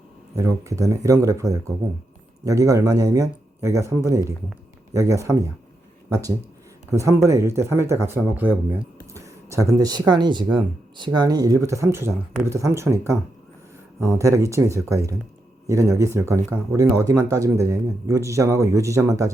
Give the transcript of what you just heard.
이렇게 되는 이런 그래프가 될 거고, 여기가 얼마냐면 여기가 3분의 1이고 여기가 3이야. 맞지? 그럼 3분의 1일 때 3일 때 값을 한번 구해보면, 자, 근데 시간이 지금 시간이 1부터 3초잖아. 1부터 3초니까 대략 이쯤 있을 거야, 1은. 1은 여기 있을 거니까 우리는 어디만 따지면 되냐면 요 지점하고 요 지점만 따지면.